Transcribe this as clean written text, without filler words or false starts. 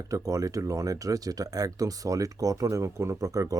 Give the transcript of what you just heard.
একটা কোয়ালিটির লনের ড্রেস, যেটা একদম সলিড কটন এবং কোনো প্রকার।